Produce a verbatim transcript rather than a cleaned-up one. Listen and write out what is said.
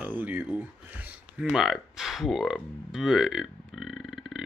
You, my poor baby.